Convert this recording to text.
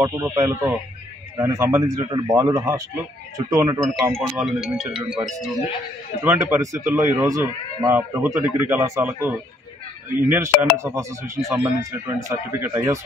కోట్ల రూపాయలతో దానికి సంబంధించినటువంటి బాలుర హాస్టల్ చుట్టూ ఉన్నటువంటి కాంపౌండ్ వాళ్ళు నిర్మించేటువంటి పరిస్థితి ఉంది. ఇటువంటి పరిస్థితుల్లో ఈరోజు మా ప్రభుత్వ డిగ్రీ కళాశాలకు Indian standards of association సంబంధించినటువంటి సర్టిఫికేట్ IS.